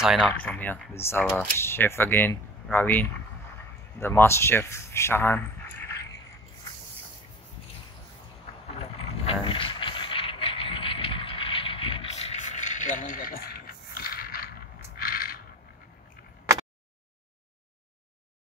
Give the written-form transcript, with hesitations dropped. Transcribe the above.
Sign out from here. This is our chef again, Raveen, the master chef Shahan, and.